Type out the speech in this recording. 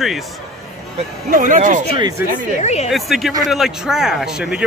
Trees. But no, not just trees. It's to get rid of like trash and to get